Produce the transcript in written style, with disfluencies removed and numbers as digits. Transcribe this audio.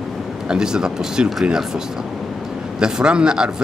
And this is the posterior cranial fossa. The foramina are